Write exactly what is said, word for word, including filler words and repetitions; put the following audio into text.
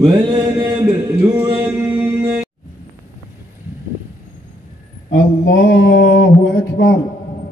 ولنبلون. Allahu Ekber.